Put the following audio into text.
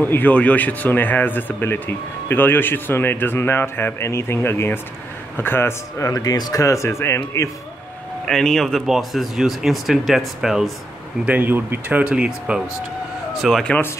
Your Yoshitsune has this ability, because Yoshitsune does not have anything against a curse, against curses, and if any of the bosses use instant death spells, then you would be totally exposed. So I cannot.